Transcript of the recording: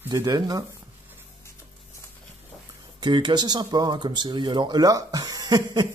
D'Eden, qui est assez sympa, hein, comme série. Alors là,